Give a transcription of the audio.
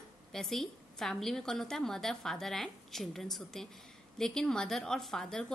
वैसे ही फैमिली में कौन होता है? Mother, father and childrens होते हैं। लेकिन मदर और फादर को